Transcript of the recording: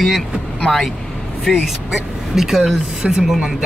My face, because since I'm going on the